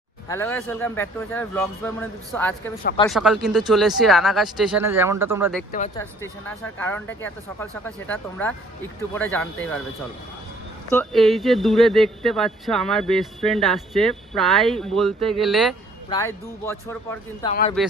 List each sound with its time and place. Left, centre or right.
0.3 s speech: centre
2.8 s speech: centre
3.1 s speech: centre
6.7 s speech: centre
10.9 s speech: centre
17.5 s a man's voice: left